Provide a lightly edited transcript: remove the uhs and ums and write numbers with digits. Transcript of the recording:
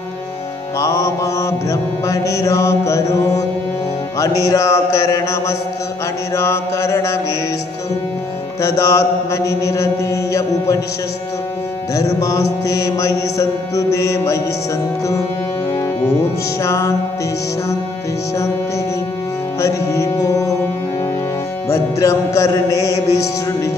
मा मा ब्रह्म निराकरोत्। अनिराकरणमस्तु अनिराकरणमेस्तु। तदात्मनि निरतेय उपनिषत्सु धर्मास्ते मयि सन्तु ते मयि सन्तु। ॐ शान्ति शान्ति शान्तिः। हरिः ओम्। भद्रं कर्णेभिः शृणु।